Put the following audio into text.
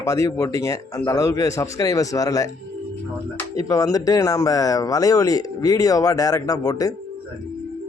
பதிவு போட்டிங்க, அந்த அளவுக்கு சப்ஸ்கிரைபர்ஸ் வரலை. இப்போ வந்துட்டு நாம் வலையொலி வீடியோவாக டைரெக்டாக போட்டு.